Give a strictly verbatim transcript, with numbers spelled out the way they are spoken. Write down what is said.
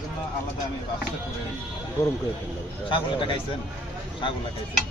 আলাদা আমি ব্যবস্থা করে গরম করে ফেললাম। শাকগুলা খাইছেন? শাকগুলা খাইছেন?